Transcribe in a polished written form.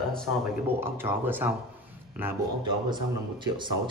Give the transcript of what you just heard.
So với cái bộ óc chó vừa xong là bộ óc chó vừa xong là 1.600.000.